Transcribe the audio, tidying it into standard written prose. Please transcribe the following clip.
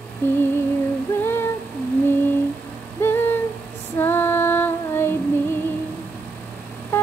Here with me, beside me.